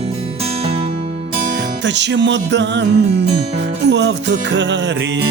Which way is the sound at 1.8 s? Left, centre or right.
Right.